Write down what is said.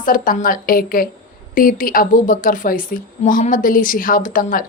Thangal AK, TT Abubakar Faizy, Muhammad Ali Shihab Thangal.